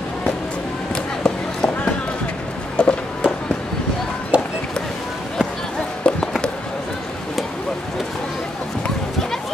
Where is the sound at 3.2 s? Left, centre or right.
Right.